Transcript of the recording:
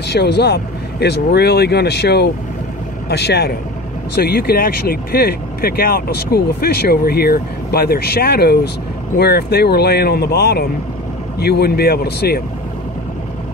Shows up is really going to show a shadow. So you could actually pick out a school of fish over here by their shadows, where if they were laying on the bottom, you wouldn't be able to see them.